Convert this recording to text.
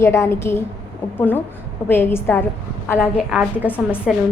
తీయడానికి ఉప్పును ఉపయోగిస్తారు. అలాగే ఆర్థిక సమస్యలు.